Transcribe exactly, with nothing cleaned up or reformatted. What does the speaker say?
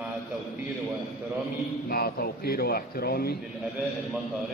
مع توقيري واحترامي مع توقيري واحترامي للآباء المطارنة.